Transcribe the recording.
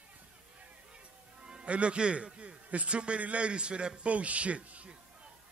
Hey, look here. There's too many ladies for that bullshit.